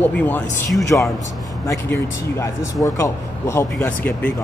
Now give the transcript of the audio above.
What we want is huge arms, and I can guarantee you guys this workout will help you guys to get big arms.